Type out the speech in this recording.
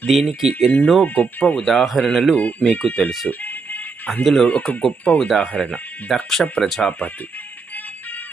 దీనికి ఎన్నో గొప్ప ఉదాహరణలు మీకు తెలుసు. అందులో ఒక గొప్ప ఉదాహరణ దక్ష ప్రజాపతి.